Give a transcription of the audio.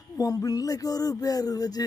உன் பிள்ளைக்கு ஒரு பேரு வச்சு.